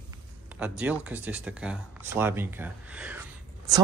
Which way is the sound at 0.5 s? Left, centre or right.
Centre.